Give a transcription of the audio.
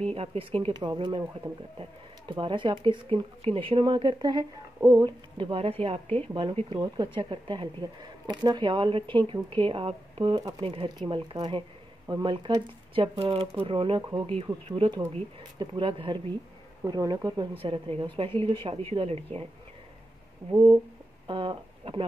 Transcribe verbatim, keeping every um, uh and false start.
आपके स्किन के प्रॉब्लम है वो ख़त्म करता है, दोबारा से आपके स्किन की नशोनुमा करता है और दोबारा से आपके बालों की ग्रोथ को अच्छा करता है, हेल्थी। अपना ख्याल रखें क्योंकि आप अपने घर की मलका हैं और मलका जब पुररौनक होगी, खूबसूरत होगी तो पूरा घर भी पुररौनक और मुसर्रत रहेगा। स्पेशली जो शादीशुदा लड़कियां हैं वो आ, अपना।